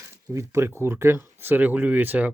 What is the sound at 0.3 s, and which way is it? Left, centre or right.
Speech, right.